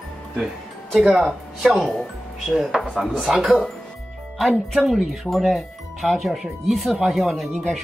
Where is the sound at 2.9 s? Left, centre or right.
Centre.